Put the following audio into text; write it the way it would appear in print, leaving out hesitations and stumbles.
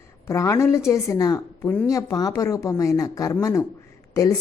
ప్రాణులు చేసిన పుణ్య పాపరూపమైన కర్మను.